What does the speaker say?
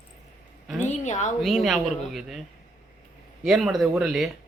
ನೀನ್ ಯಾವ ನೀನು ಯಾವ ಊರಿಗೆ ಹೋಗಿದ್ದೆ? ಏನು ಮಾಡಿದೆ ಊರಲ್ಲಿ?